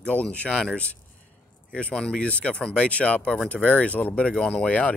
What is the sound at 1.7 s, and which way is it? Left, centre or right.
Speech, centre.